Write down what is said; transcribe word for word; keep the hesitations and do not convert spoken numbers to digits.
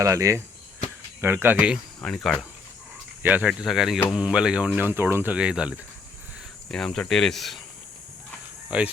आली आहे. गडका घे आणि काढ. यासाठी सगळ्यांनी घेऊन मुंबईला घेऊन नेऊन तोडून सगळे हे झालेत. हे आमचा टेरेस.